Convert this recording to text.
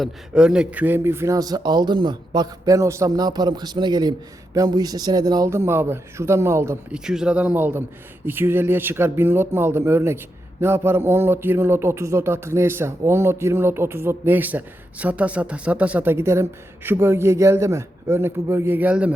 Örnek QNB Finansı aldın mı? Bak ben olsam ne yaparım kısmına geleyim. Ben bu hisse senedini aldım mı abi? Şuradan mı aldım? 200 liradan mı aldım? 250'ye çıkar 1000 lot mu aldım örnek? Ne yaparım? 10 lot, 20 lot, 30 lot artık neyse. 10 lot, 20 lot, 30 lot neyse. Sata sata sata sata giderim. Şu bölgeye geldi mi? Örnek bu bölgeye geldi mi?